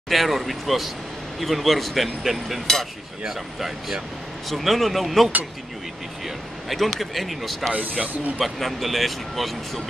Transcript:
Terror, which was even worse than fascism sometimes. Yeah. So no continuity here. I don't have any nostalgia, ooh, but nonetheless it wasn't so